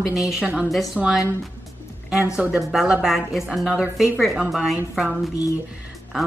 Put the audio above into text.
Combination on this one. And so the Bella bag is another favorite of mine from the